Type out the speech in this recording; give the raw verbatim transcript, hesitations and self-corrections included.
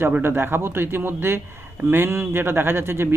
আপডেটটা দেখাবো। তো ইতিমধ্যে মেন যেটা দেখা যাচ্ছে যে।